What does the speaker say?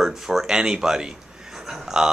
For anybody.